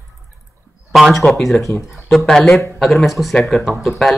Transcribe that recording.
5 copies रखी हैं। तो पहले अगर मैं इसको सिलेक्ट करता हूँ तो पहले।